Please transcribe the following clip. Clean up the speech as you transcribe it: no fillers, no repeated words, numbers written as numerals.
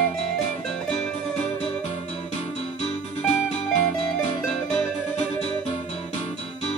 (no speech)